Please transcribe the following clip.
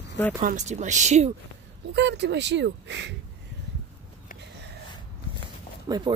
I promised you my shoe. What happened to my shoe? My poor.